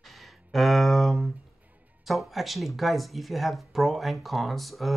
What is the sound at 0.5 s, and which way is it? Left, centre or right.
Speech, centre.